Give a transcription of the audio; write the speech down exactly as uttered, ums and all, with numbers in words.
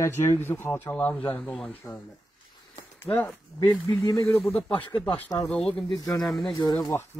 Cevi bizim xalçaların üzərində olan işarələr. Və bildiyimə görə burada başqa daşlar da olub. İndi dönəminə görə, vaxtına.